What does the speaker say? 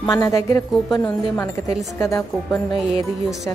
మన దగ్గర కూపన్ ఉంది, మనకు తెలుసు కదా కూపన్ ఏది యూస్.